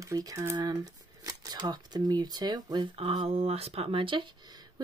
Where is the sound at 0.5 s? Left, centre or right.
Right.